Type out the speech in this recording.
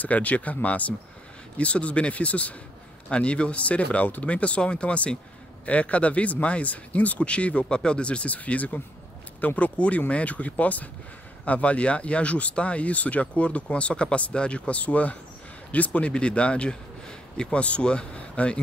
Cardíaca máxima. Isso é dos benefícios a nível cerebral. Tudo bem, pessoal? Então, assim, é cada vez mais indiscutível o papel do exercício físico. Então, procure um médico que possa avaliar e ajustar isso de acordo com a sua capacidade, com a sua disponibilidade e com a sua